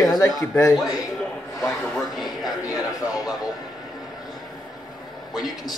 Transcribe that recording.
I like you better. Play like a rookie at the NFL level. When you can.